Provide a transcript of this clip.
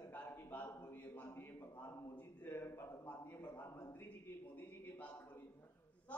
सरकार की बात बोलिए, माननीय प्रधानमंत्री जी की, मोदी जी की बात बोलिए, सब।